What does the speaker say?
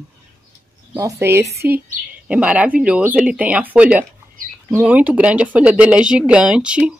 Nossa, esse é maravilhoso. Ele tem a folha muito grande, a folha dele é gigante.